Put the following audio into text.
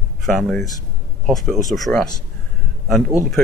Families, hospitals are for us. And all the